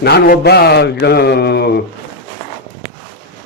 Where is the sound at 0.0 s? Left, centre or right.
Left.